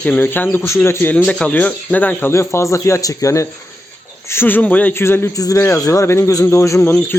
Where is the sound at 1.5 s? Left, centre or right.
Left.